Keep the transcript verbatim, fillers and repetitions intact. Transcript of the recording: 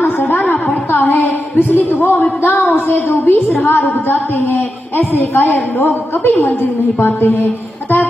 चढ़ाना पड़ता है। विचलित हो विपदाओं से जो बीच राह रुक जाते हैं, ऐसे कायर लोग कभी मंजिल नहीं पाते हैं। अतः।